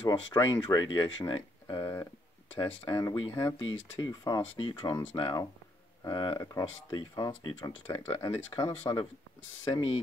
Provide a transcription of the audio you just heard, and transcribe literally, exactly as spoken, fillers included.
To our strange radiation uh, test, and we have these two fast neutrons now uh, across the fast neutron detector, and it's kind of sort of semi.